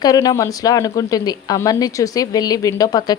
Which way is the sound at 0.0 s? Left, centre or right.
Centre.